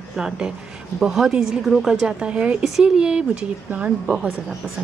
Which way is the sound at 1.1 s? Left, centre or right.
Centre.